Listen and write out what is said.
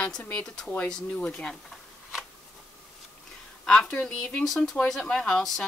Santa made the toys new again. After leaving some toys at my house,